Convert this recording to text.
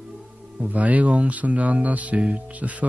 Och varje gång som du andas ut så